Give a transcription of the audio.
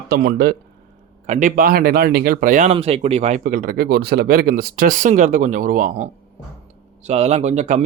உண்டு. கண்டிப்பாக இன்றைய நாள் நீங்கள் பிரயாணம் செய்யக்கூடிய வாய்ப்புகள் இருக்குது. ஒரு சில பேருக்கு இந்த ஸ்ட்ரெஸ்ஸுங்கிறது கொஞ்சம் உருவாகும். ஸோ அதெல்லாம் கொஞ்சம் கம்மி.